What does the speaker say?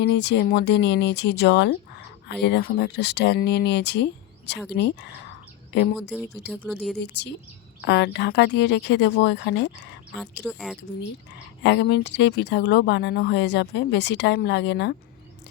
নিয়েছি, এর মধ্যে নিয়ে নিয়েছি জল, আর এরকম একটা স্ট্যান্ড নিয়ে নিয়েছি, ছাঁকনি। এর মধ্যে আমি পিঠাগুলো দিয়ে দিচ্ছি আর ঢাকা দিয়ে রেখে দেবো এখানে মাত্র 1 মিনিট। 1 মিনিটে এই পিঠাগুলো বানানো হয়ে যাবে, বেশি টাইম লাগে না।